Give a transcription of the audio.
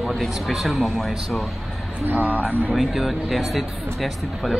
बहुत एक स्पेशल मोमो है। So I am going to test it for the